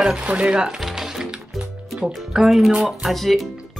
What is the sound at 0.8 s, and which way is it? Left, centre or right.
Music, centre.